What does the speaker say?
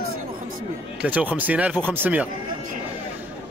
53500.